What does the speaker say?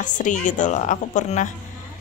Asri gitu loh. Aku pernah.